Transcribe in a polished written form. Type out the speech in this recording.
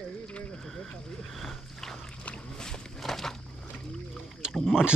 No manches.